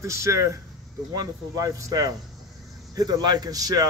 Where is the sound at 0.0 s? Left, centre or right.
Right.